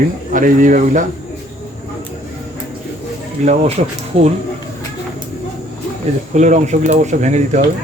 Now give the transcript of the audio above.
আর এই যে এগুলা অবশ্য ফুল, এই যে ফুলের অংশগুলো অবশ্য ভেঙে দিতে হবে।